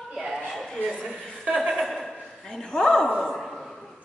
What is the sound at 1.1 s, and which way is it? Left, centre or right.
Chuckle, centre.